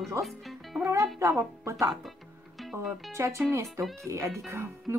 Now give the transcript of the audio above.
Jos, îmi rămânea pleoapa pătată, ceea ce nu este ok, adică nu.